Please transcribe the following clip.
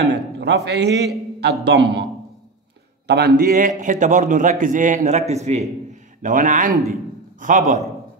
رفعه الضمة. طبعا دي إيه حتة برضو نركز فيها. لو أنا عندي خبر.